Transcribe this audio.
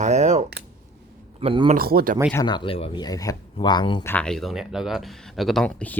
แล้ว มันโคตรจะไม่ถนัดเลยว่ะมี iPad วางถ่ายอยู่ตรงเนี้ย แล้วก็ต้องเขียน